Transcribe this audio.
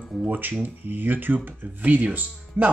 watching YouTube videos. Now,